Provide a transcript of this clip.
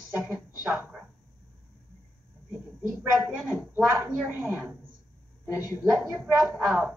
Second chakra. Take a deep breath in and flatten your hands. And as you let your breath out,